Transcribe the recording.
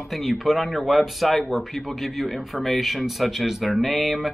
Something you put on your website where people give you information such as their name,